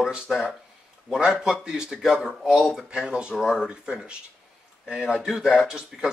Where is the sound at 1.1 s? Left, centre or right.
Centre.